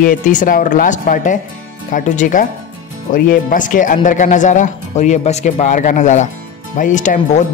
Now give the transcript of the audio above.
ये तीसरा और लास्ट पार्ट है खाटू जी का। और ये बस के अंदर का नज़ारा और ये बस के बाहर का नज़ारा। भाई इस टाइम बहुत।